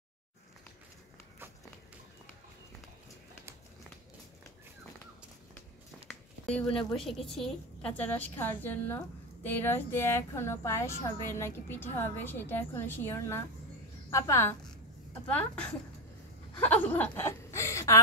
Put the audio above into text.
দুই বোনে বসে গেছি কাঁচা রস খাওয়ার জন্য। তো এই রস দিয়ে এখনো পায়েস হবে নাকি পিঠা হবে সেটা এখনো শিওর না। আপা আপা আপা।